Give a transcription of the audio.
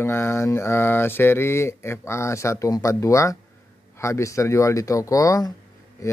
Dengan seri FA142 habis terjual di toko.